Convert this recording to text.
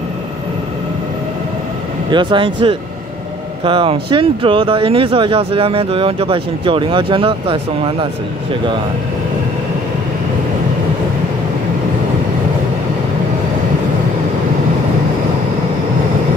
1231次，开往新竹的引力车下12面左右900型902圈的，在松山站11，谢各位。